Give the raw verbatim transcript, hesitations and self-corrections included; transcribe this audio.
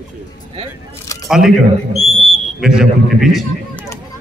अलीगढ़ मिर्जापुर के बीच।